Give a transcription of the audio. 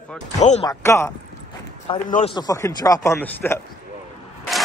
Oh my God. I didn't notice the fucking drop on the steps.